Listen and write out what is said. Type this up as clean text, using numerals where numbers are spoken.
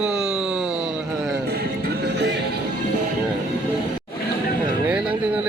Ngayon lang din ulit.